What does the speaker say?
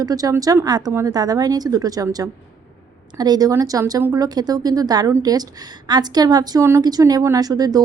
দুটো চমচম, আর তোমাদের দাদাভাই নিয়েছে দুটো চমচম। আর এই দোকানের চমচমগুলো খেতেও কিন্তু দারুণ টেস্ট। আজকে আর ভাবছি অন্য কিছু নেব না, শুধু।